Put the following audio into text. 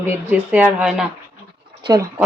ড্রেসে আর হয় না। চলো।